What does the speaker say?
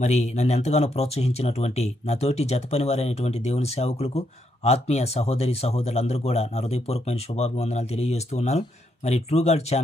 మరి నన్ను ఎంతగానో ప్రోత్సహించినటువంటి నా తోటి జతపని వారైనటువంటి దేవుని సేవకులకు, ఆత్మీయ సహోదరి సహోదరులందరూ కూడా నా హృదయపూర్వకమైన శుభాభివందనాలు తెలియజేస్తూ ఉన్నాను. మరి true God channel.